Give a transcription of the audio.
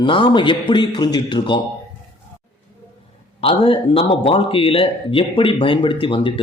நாம எப்படி புரிஞ்சுக்கிட்டு இருக்கோம், அதை நம்ம வாழ்க்கையில எப்படி பயன்படுத்தி வந்துட்டு